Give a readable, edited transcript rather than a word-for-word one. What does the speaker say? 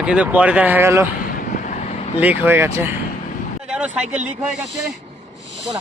কিন্তু পরে দেখা গেল লিক হয়ে গেছে। জানো সাইকেল লিক হয়ে গেছে। এখন।